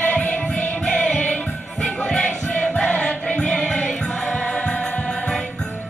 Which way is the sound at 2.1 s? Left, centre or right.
Centre.